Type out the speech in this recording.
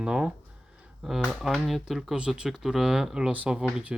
A nie tylko rzeczy, które losowo gdzieś.